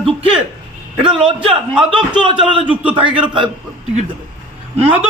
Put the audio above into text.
দুঃখের, এটা লজ্জা। মাদক চোরাচালানে যুক্ত, তাকে কেন টিকিট দেবে? মাদক।